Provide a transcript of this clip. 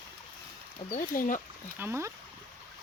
เอาเบิดเลยเนาะ เอาหมด